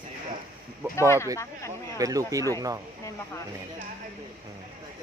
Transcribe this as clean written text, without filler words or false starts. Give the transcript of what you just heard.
บ่ เป็นลูกพี่ลูกน้อง แม่นบ่คะ แม่น